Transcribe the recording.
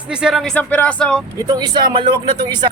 Ni sir ang isang piraso. Itong isa, maluwag na itong isa.